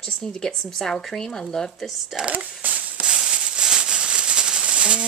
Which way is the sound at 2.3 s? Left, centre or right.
Right.